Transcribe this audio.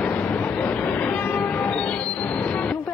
Nung